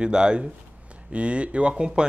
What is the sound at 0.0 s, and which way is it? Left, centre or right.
Speech, centre.